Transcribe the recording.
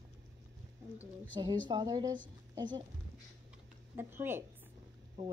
So whose father is it? The prince.